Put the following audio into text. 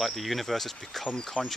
Like the universe has become conscious.